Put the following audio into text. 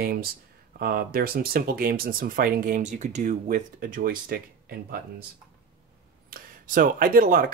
Games. There are some simple games and some fighting games you could do with a joystick and buttons. So I did a lot of